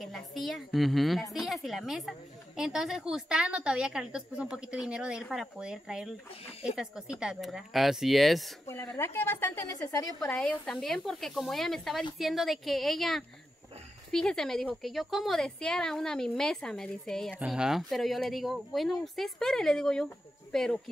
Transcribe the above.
La silla, las sillas y la mesa. Entonces, justando todavía Carlitos puso un poquito de dinero de él para poder traer estas cositas, ¿verdad? Así es. Pues la verdad que es bastante necesario para ellos también, porque como ella me estaba diciendo de que ella, fíjese, me dijo que yo como deseara una mi mesa, me dice ella, sí. Ajá. Pero yo le digo, bueno, usted espere, le digo yo, pero